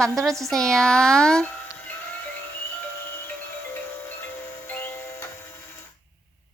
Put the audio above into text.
만들어주세요.